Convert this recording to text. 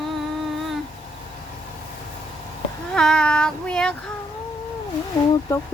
หากเมียเขา ตก